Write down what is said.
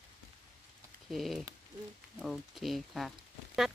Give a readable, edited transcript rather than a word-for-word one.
โอเค โอเคค่ะ